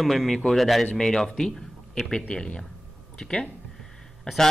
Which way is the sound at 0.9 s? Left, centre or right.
Centre.